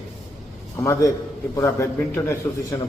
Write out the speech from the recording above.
আমাদের ত্রিপুরা ব্যাডমিন্টন অ্যাসোসিয়েশনের।